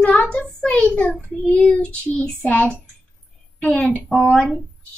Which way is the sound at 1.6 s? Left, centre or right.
Centre.